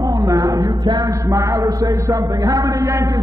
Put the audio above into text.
On now, you can smile or say something. How many Yankees?